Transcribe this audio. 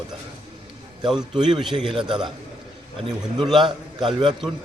होता, त्यावर तोही विषय घेण्यात आला आणि व्हंदूरला कालव्यातून.